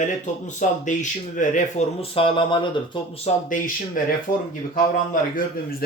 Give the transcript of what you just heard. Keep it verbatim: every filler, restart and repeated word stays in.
Toplumsal değişimi ve reformu sağlamalıdır. Toplumsal değişim ve reform gibi kavramları gördüğümüzde